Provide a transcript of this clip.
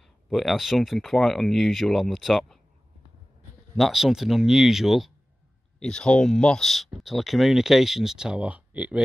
But it has something quite unusual on the top. And that something unusual is Holme Moss Telecommunications Tower. It